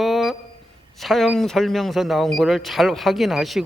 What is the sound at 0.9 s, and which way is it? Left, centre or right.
Speech, centre.